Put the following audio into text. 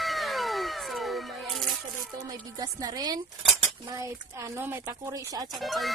Ayan. So may ano na siya dito, may bigas na rin. May ano, may takuri siya at saka.